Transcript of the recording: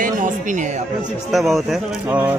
नोस्पिन है आपको। सस्ता बहुत है। और।